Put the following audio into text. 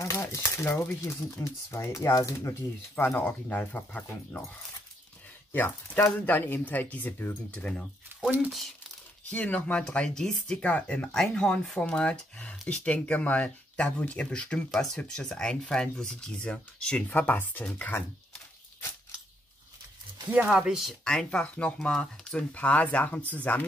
Aber ich glaube, hier sind nur zwei. Ja, sind nur die, war eine Originalverpackung noch. Ja, da sind dann eben halt diese Bögen drin. Und hier nochmal 3D-Sticker im Einhornformat. Ich denke mal, da wird ihr bestimmt was Hübsches einfallen, wo sie diese schön verbasteln kann. Hier habe ich einfach nochmal so ein paar Sachen zusammen.